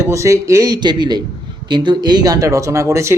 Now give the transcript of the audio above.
বসে এই টেবিলেই কিন্তু এই গানটা রচনা করেছিলেন।